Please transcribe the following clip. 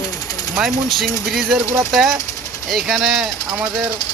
ময়মনসিংহ ব্রিজের গোড়াতে এইখানে আমাদের।